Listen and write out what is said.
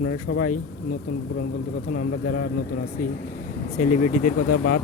আপনারা সবাই নতুন পুরান বলতে কথা না, আমরা যারা নতুন আছি সেলিব্রিটিদের কথা বাদ।